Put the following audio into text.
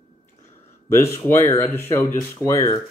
But it's square. I just showed you square.